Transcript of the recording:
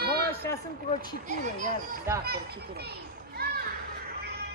Bă, ăștia sunt cu răcitură, iar. Da, cu răcitură.